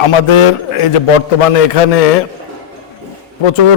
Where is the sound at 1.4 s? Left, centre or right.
Left.